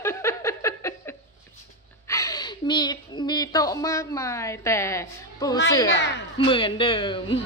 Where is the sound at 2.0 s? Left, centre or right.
Centre.